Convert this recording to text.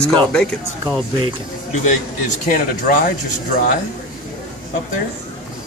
It's called bacon. It's called bacon. Is Canada dry, just dry up there?